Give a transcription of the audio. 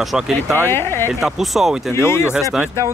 Só que ele tá pro sol, entendeu? E o restante.